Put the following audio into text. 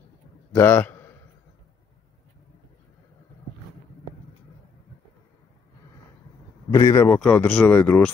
Da brinemo kao država i društvo.